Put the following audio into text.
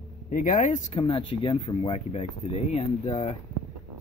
Hey guys, coming at you again from Wacky Bags today, and